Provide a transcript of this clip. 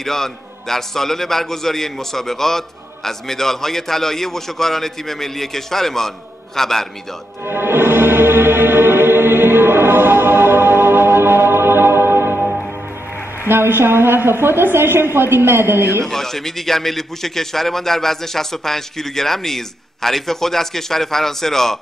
ایران در سالن برگزاری این مسابقات از مدال‌های طلایی ووشوکاران تیم ملی کشورمان خبر می‌داد. Now we shall have a photo session for the medalists. هاشمی، دیگر ملی پوش کشورمان در وزن 65 کیلوگرم نیز حریف خود از کشور فرانسه را.